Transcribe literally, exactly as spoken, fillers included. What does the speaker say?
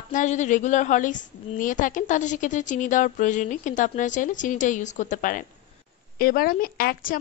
আপনারা যদি regular Horlicks নিয়ে থাকেন তাহলে সেক্ষেত্রে চিনি দেওয়ার প্রয়োজন নেই, কিন্তু আপনারা চাইলে চিনিটা ইউজ করতে পারেন। এবার আমি এক চামচ।